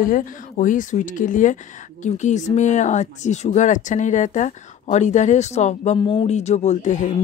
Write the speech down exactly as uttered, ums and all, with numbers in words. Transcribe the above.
है वही स्वीट के लिए, क्योंकि इसमें शुगर अच्छा नहीं रहता। और इधर है सौंफ व मौरी जो बोलते हैं।